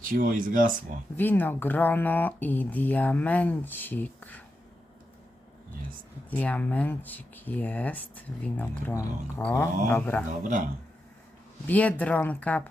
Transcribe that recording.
Zaświeciło i zgasło. Winogrono i diamencik. Jest. Diamencik jest, winogronko. Dobra. Dobra. Biedronka.